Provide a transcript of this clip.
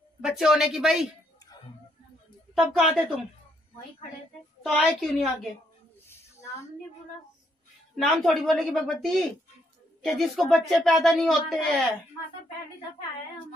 बच्चे होने की भाई, तब कहाँ थे तुम? वहीं खड़े थे। तो आए क्यों नहीं आगे? नाम नहीं बोला। नाम थोड़ी बोलेगी भगवती कि जिसको बच्चे पैदा नहीं होते हैं। माता पहली दफा आए हम।